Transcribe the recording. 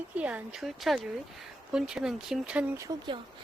특이한 출차주의 본체는 김천 초기형.